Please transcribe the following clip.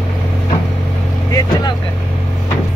तेज चलाओ का।